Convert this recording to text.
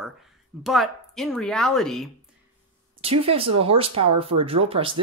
But in reality, 2/5 of a horsepower for a drill press